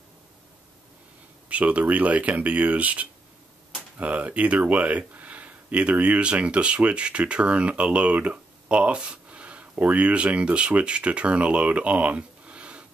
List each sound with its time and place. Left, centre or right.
1.5 s speech: right